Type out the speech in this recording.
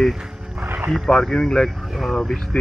Keep arguing like which.